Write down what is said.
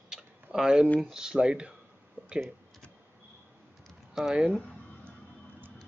Iron slide. Okay, iron.